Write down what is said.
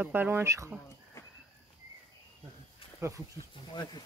Pas loin, je crois. Pas foutu. Ouais.